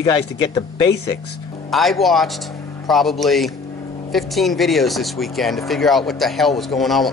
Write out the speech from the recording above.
You guys to get the basics. I watched probably 15 videos this weekend to figure out what the hell was going on with